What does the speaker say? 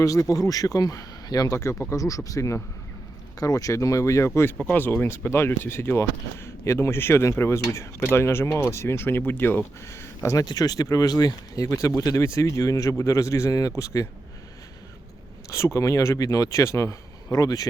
Привезли погрузчиком. Я вам так його покажу, щоб сильно. Короче, я думаю, я колись показував, він з педаллю, ці всі діла. Я думаю, що ще один привезуть. Педаль нажималась, і він що-небудь делав. А знаєте, що сюди привезли? Як ви це будете дивитися відео, він вже буде розрізаний на куски. Сука, мені аж обидно, от чесно, родичі.